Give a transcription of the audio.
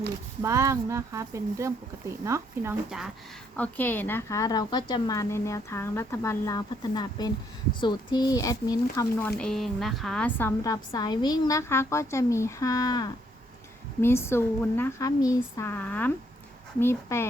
หลุดบ้างนะคะ เป็นเรื่องปกติเนาะพี่น้องจ๋าโอเคนะคะ เราก็จะมาในแนวทางรัฐบาลลาวพัฒนาเป็นสูตรที่แอดมินคำนวณเองนะคะสำหรับสายวิ่งนะคะก็จะมี 5 มี 0 นะคะ มี 3 มี